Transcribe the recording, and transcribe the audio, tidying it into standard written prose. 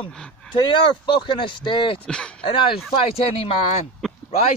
to your fucking estate and I'll fight any man, right?